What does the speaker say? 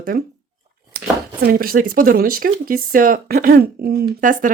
Це мені прийшли якісь подаруночки, якісь тестери.